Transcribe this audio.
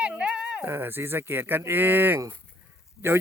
ศรีสะเกษกันเอง